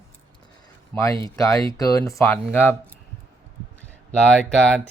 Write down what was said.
ไม่ไกลเกินฝันครับ รายการ